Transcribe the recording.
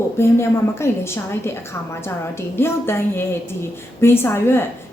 ဘယ်နေရာမှာမကိုက်လဲရှာလိုက်တဲ့အခါမှာကျတော့ဒီလျောက်တန်းရဲ့ဒီဘေစာရွက်